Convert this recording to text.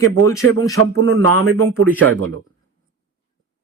কে বলছো এবং সম্পূর্ণ নাম এবং পরিচয় বলো।